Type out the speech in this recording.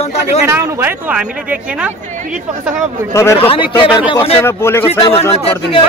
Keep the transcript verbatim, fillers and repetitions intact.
कतिखेर आउनुभयो त्यो हामीले देखेन। पीडित पक्षसँग तपाईँहरूको तपाईँहरूको पक्षमा बोलेको छैन जनप्रतिनिधि।